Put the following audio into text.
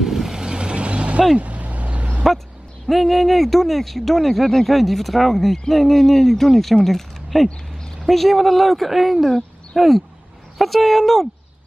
Hé, wat? Nee, nee, nee, ik doe niks, ik doe niks. Hij denkt, hé, die vertrouw ik niet. Nee, nee, nee, ik doe niks, helemaal niks. Hé, moet je zien wat een leuke eenden. Hé, wat zijn je aan het doen?